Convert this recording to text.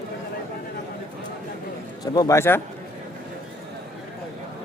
చెప్పు భాష.